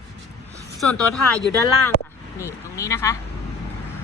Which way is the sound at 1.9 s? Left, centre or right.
Left.